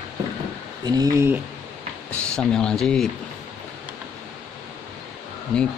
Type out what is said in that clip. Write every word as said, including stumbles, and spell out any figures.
Ini Samyang Lancip. Ini.